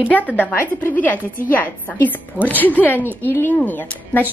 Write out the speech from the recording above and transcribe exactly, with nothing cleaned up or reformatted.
Ребята, давайте проверять эти яйца, испорчены они или нет. Начнем.